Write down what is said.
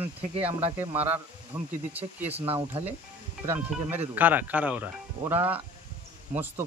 থেকে আমরাকে মারার ধমকি দিচ্ছে, কেস না উঠালে প্রাণ থেকে মেরে দেবো। কারা কারা ওরা? ওরা মস্ত।